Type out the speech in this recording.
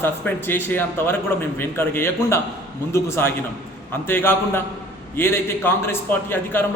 Suspend చేసేంత వరకు కూడా మేము వెనుకడుగేయకుండా ముందుకు సాగినాం. అంతేకాకుండా ఏదైతే కాంగ్రెస్ పార్టీ అధికారంలో